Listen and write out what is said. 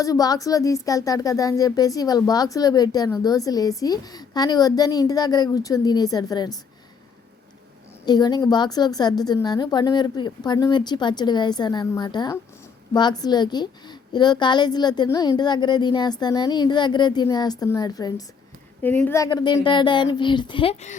రోజు బాక్స్లో తీసుకెళ్తాడు కదా అని చెప్పేసి ఇవాళ బాక్స్లో పెట్టాను దోశలు వేసి, కానీ వద్దని ఇంటి దగ్గరే కూర్చొని తినేసాడు ఫ్రెండ్స్. ఇగోండి ఇంక బాక్స్లోకి సర్దుతున్నాను. పండుమిర్చి పచ్చడి వేసాను అనమాట బాక్స్లోకి. ఈరోజు కాలేజీలో తిన్ను, ఇంటి దగ్గరే తినేస్తానని ఇంటి దగ్గరే తినేస్తున్నాడు ఫ్రెండ్స్. నేను ఇంటి దగ్గర తింటాడా అని పెడితే.